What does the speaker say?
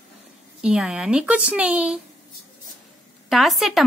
इया यानी कुछ नहीं। टा से।